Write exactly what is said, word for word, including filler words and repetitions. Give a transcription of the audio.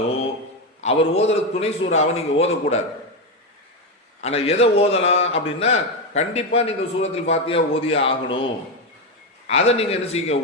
அவர் ஓதுற துணை சூறாவை நீங்க ஓதக்கூடாது. ஆனா எதை ஓதலாம் அப்படின்னா, கண்டிப்பா நீங்க சூரத்துல் ஃபாத்தியா ஓதியே ஆகணும். அதை நீங்க என்ன செய்யுங்க?